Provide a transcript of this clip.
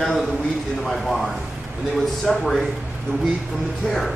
Gather the wheat into my barn, and they would separate the wheat from the tare.